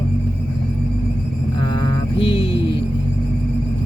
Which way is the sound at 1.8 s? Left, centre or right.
Left.